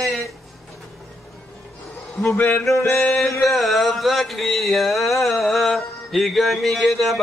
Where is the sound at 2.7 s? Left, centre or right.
Left.